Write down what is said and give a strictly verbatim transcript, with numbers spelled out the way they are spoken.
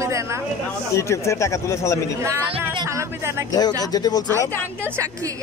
দেয় না। ইউটিউব থেকে টাকা তুলে সালামি দিবে। না না, সালামি দেয় না। যাই হোক, যেটি বলছিলাম, আঙ্কেল সাক্ষী।